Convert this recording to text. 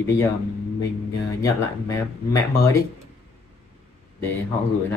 Bây giờ mình nhận lại mã mới đi để họ gửi lại.